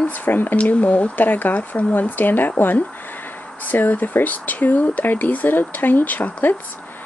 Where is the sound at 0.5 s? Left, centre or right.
Left.